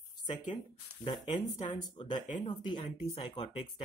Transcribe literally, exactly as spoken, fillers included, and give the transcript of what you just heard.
Second, the N stands, the N of the antipsychotic stands